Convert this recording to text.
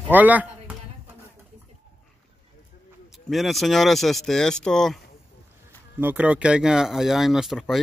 Hola. Miren, señores, esto no creo que haya allá en nuestro país.